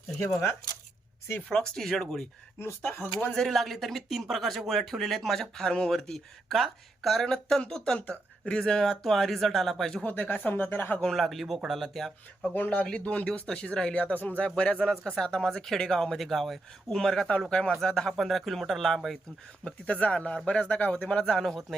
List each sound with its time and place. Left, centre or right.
1.4 s speech: centre
2.9 s speech: left
3.3 s speech: centre
5.4 s speech: centre
10.0 s speech: left
11.0 s speech: centre
12.5 s speech: left
14.4 s speech: centre
16.9 s speech: centre
18.2 s speech: centre
19.6 s speech: left; by 21.8 s centre